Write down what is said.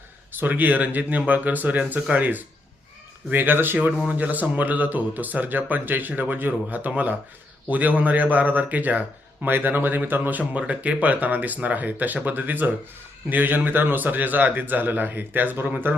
स्वर्गीय रणजित निंबाळकर सर यांचं काळीज, वेगाचा शेवट म्हणून ज्याला संबोधलं जातो, तो सर्जा 8500 हा तुम्हाला उद्या होणाऱ्या 12 तारखेच्या मैदानामध्ये मित्रांनो 100% पळताना दिसणार आहे. तशा पद्धतीचं नियोजन मित्रांनो सर्जाचं आधीच झालेलं आहे. त्याचबरोबर मित्रांनो.